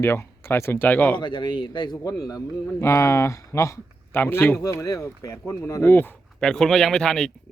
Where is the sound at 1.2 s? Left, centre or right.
Left.